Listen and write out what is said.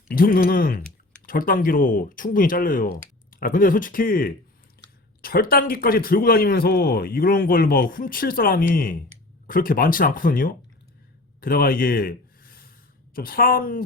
이 정도는 절단기로 충분히 잘려요. 아, 근데 솔직히 절단기까지 들고 다니면서 이런 걸 막 훔칠 사람이 그렇게 많진 않거든요. 게다가 이게 좀 사람